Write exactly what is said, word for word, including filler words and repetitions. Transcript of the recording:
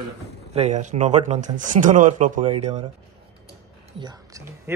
अरे यार, no, what nonsense, दोनों बार फ्लॉप हो गया आइडिया हमारा। या चलिए।